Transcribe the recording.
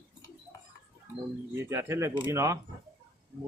မူရေပြာထည့်လိုက်ကုန်ပြီနော်။